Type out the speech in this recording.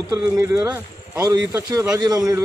ಉತ್ತರ ನೀಡಿದ್ದಾರೆ. ಅವರು ಈ ತಕ್ಷಣ ರಾಜೀನಾಮೆ ನೀಡಬೇಕು.